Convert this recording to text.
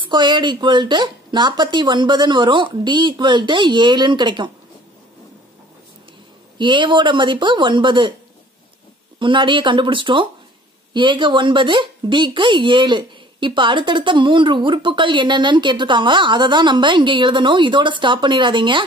Squared equal to 49 வரும். D equal to 7ன்னு கிடைக்கும். ஏவோட மதிப்பு 9 முன்னாடியே கண்டுபிடிச்சிட்டோம். ஏக்கு 9, டிக்கு 7. இப்ப அடுத்தடுத்த மூன்று உறுப்புகள் என்னென்னு கேட்டிருக்காங்க. அதை தான் நம்ம இங்க எழுதணும். இதோட ஸ்டாப் பண்ணிடாதீங்க.